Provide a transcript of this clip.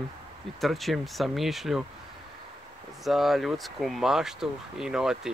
I trčim sa mišlju za ljudsku maštu i inovativu.